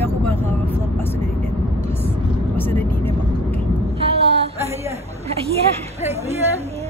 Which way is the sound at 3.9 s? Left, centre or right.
Centre.